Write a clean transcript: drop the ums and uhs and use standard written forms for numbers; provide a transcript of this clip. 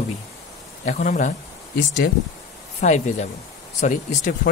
এখন আমরা স্টেপ 5-এ যাব, সরি স্টেপ 4।